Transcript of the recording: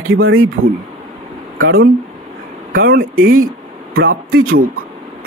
একেবারেই ভুল। কারণ এই প্রাপ্তিযোগ।